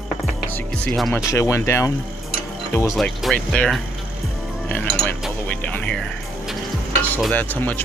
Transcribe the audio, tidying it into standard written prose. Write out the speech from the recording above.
So you can see how much it went down. It was like right there, and it went all the way down here. So that's how much